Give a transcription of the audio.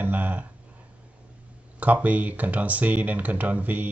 Copy, Control C, then Control V.